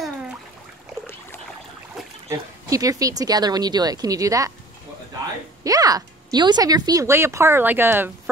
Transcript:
Keep your feet together when you do it. Can you do that? What, a dive? Yeah. You always have your feet way apart like a